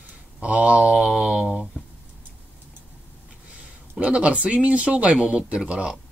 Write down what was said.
あー。俺はだから睡眠障害も持ってるから。